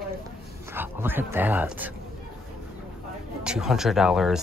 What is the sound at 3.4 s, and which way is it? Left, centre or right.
Speech, centre.